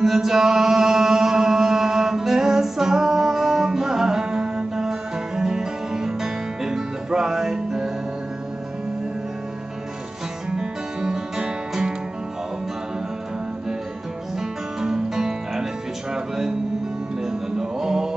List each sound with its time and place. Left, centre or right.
0.0 s music: centre
10.5 s music: centre
14.8 s music: centre